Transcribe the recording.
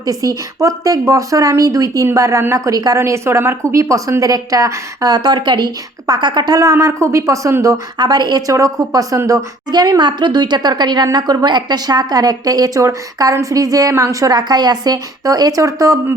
করতেছি। প্রত্যেক বছর আমি 2-3 বার রান্না করি, কারণ এঁচোড় আমার খুবই পছন্দের একটা তরকারি। পাকা কাঁঠালও আমার খুবই পছন্দ, আবার এঁচোড়ও খুব পছন্দ। আজকে আমি মাত্র দুইটা তরকারি রান্না করব, একটা শাক আর একটা এঁচোড়, কারণ ফ্রিজে মাংস রাখাই আছে। তো এঁচোড় তো